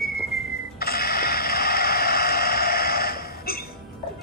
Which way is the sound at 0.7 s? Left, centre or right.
Left.